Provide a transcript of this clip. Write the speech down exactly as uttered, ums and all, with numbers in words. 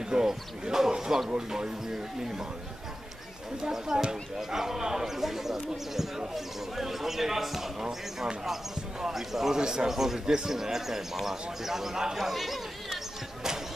Gól. Dva góly mali minimálne. No, áno. Pozri sa, pozri, desina, jaká je malá.